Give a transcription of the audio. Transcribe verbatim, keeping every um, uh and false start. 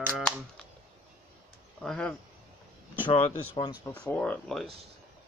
Um, I have tried this once before at least.